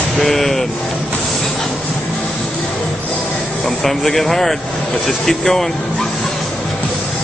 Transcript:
Good. Sometimes they get hard, but just keep going.